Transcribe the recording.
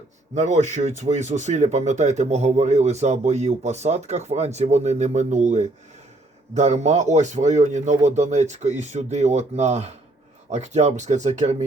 Нарощують свої зусилля. Пам'ятаєте, ми говорили за бої в посадках вранці, вони не минули дарма. Ось в районі Новодонецька і сюди, от на Октябрьське, це.